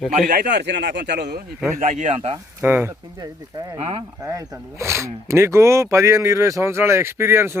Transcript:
మళ్ళీ ఇది అవుతుంది చిన్న, నాకు తెలియదు ఈ పిండి జాగి అంతా. నీకు 15-20 సంవత్సరాల ఎక్స్పీరియన్స్.